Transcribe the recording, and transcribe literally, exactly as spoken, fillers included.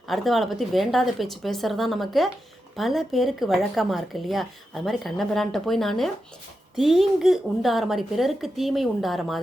அடுத்தவாளை பற்றி வேண்டாத பேச்சு பேசுகிறது தான் நமக்கு பல பேருக்கு வழக்கமாக இருக்குது இல்லையா? அது மாதிரி கண்ணபிரான்ட்ட போய் நான் தீங்கு உண்டாகிற மாதிரி, பிறருக்கு தீமை உண்டாகிற மாதிரி.